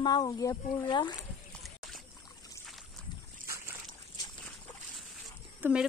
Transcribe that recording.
हो गया पूरा। तो मेरे।